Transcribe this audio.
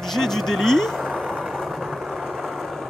J'ai du Delhi.